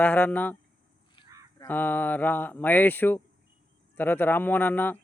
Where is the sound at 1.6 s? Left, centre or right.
Centre.